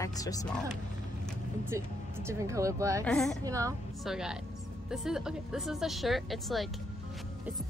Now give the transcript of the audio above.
Extra small. Different color blacks, you know? So guys, this is the shirt. It's like, it's